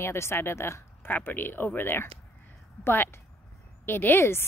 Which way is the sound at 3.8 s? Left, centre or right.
Left.